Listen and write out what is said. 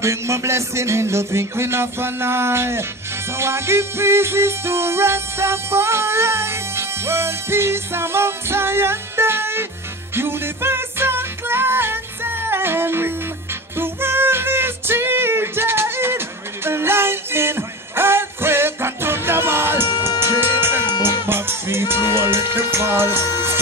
Bring my blessing in the twinkling of an eye. So I give praises to Rastafari. World peace amongst I and I. Universal cleansing. The world is changing. Lightning, earthquake and thunderball. And boom back people will let them fall.